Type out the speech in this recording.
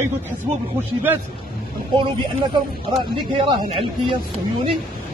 بغيتوا تحسبوا بالخشيبات، نقولوا بأنكم اللي كيراهن على الكيان الصهيوني.